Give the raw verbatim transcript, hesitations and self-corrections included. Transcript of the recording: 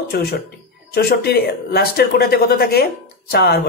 চৌষট্টি। চৌষট্টির লাস্টের কোটাতে কত থাকে? চার।